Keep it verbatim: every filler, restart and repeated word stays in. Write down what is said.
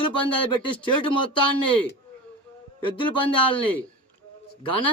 పందాలు పెట్టి స్టేట్ మొత్తాన్ని ఎద్దుల పందాలని ఘన.